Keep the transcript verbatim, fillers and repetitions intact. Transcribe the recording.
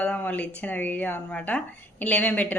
వాళ్ళు ఇచ్చిన వీడియో అనమాట. ఇందులో ఏమేమి పెట్టారు?